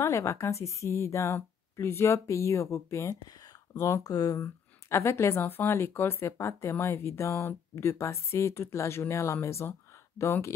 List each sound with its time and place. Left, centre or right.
0.0 s a woman's voice: left
3.7 s speech: left
4.4 s a woman's voice: left
5.4 s speech: left